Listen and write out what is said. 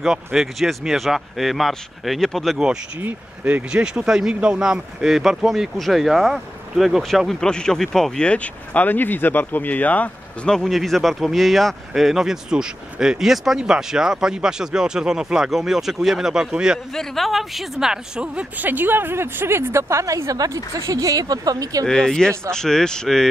Gdzie zmierza Marsz Niepodległości. Gdzieś tutaj mignął nam Bartłomiej Kurzeja, którego chciałbym prosić o wypowiedź, ale nie widzę Bartłomieja. Znowu nie widzę Bartłomieja. No więc cóż, jest pani Basia z biało-czerwoną flagą. My oczekujemy na Bartłomieja. Wyrwałam się z marszu, wyprzedziłam, żeby przybiec do pana i zobaczyć, co się dzieje pod pomnikiem Dmowskiego. Jest krzyż.